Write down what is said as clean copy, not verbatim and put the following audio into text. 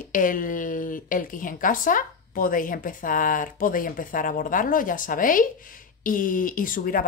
El kit en casa, podéis empezar a bordarlo, ya sabéis, y subir a